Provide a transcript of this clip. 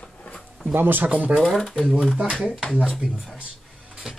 Vamos a comprobar el voltaje en las pinzas.